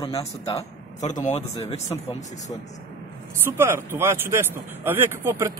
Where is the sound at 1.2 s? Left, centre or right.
Left.